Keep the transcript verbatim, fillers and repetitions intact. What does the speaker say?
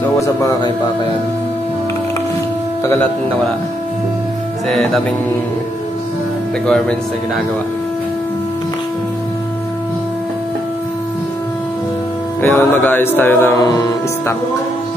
So what's up mga kaipak, ayan. Tagal natin nawala. Kasi daming requirements na ginagawa. Ngayon mag-ayos tayo ng stock.